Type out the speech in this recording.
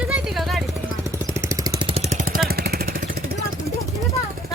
जायते का गाडी? चला.